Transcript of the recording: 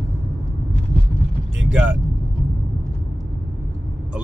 And got